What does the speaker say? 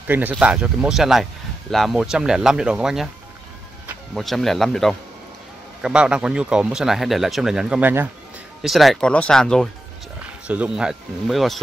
Kênh này sẽ tải cho cái mẫu xe này là 105 triệu đồng các bác nhé. 105 triệu đồng. Các bác đang có nhu cầu mẫu xe này hãy để lại cho mình nhắn comment nhé. Chiếc xe này còn lót sàn rồi, sử dụng mới còn.